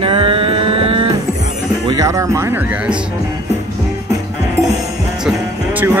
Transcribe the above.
We got our minor, guys. It's a 200.